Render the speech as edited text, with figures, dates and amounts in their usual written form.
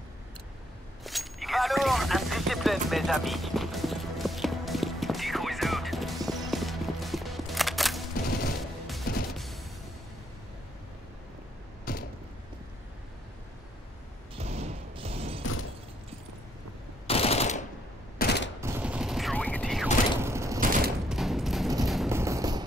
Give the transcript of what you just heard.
Valor and discipline, mes amis. Decoys out. Throwing a decoy.